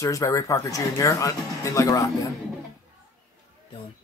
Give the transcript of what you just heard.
By Ray Parker Jr. In Lego Rock Band. Dylan.